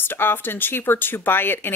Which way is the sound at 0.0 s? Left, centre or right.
Left.